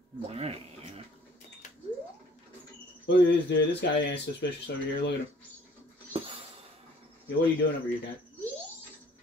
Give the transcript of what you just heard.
Look at this dude. This guy ain't suspicious over here. Look at him. Yo, what are you doing over here, guy?